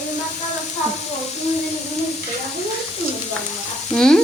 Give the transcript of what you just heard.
Bakkala tavuk olsun. Hı?